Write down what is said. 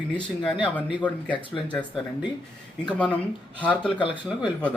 Finishing కానీ అవన్నీ కూడా మీకు ఎక్స్ప్లెయిన్ చేస్తానండి. ఇంకా మనం హారతుల కలెక్షన్లోకి వెళ్ళిపోదాం.